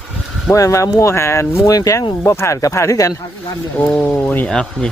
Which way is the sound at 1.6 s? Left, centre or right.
Left.